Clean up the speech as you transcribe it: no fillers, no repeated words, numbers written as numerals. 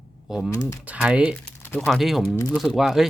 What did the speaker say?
ผมใช้ด้วยความที่ผมรู้สึกว่าเอ้ย